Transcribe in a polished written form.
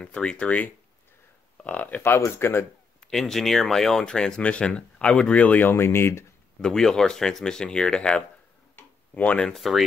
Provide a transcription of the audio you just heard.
3-3. If I was going to engineer my own transmission, I would really only need the wheelhorse transmission here to have 1 and 3.